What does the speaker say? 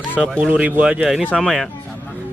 10.000 aja. Ini sama ya? Sama.